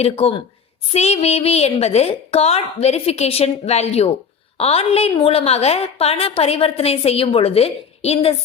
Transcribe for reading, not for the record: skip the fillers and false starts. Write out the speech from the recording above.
இருக்கும். CVV என்பது card verification value. Online மூலமாக பண பரிவர்த்தனை செய்யும் பொழுது இந்த